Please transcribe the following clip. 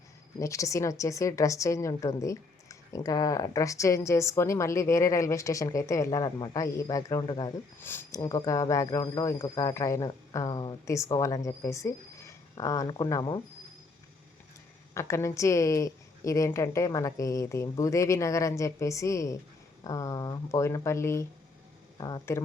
Next scene వచ్చేసి dress change ఉంటుంది. ఇంకా డ్రెస్ చేంజ్ చేసుకొని మళ్ళీ వేరే రైల్వే స్టేషన్కి అయితే వెళ్ళాలన్నమాట. ఈ బ్యాక్గ్రౌండ్ కాదు, ఇంకొక బ్యాక్గ్రౌండ్లో ఇంకొక ట్రైన్ తీసుకోవాలని చెప్పేసి అనుకున్నాము. అక్కడ నుంచి ఇదేంటంటే మనకి ఇది భూదేవి నగర్ అని చెప్పేసి బోయినపల్లి తిరుమల.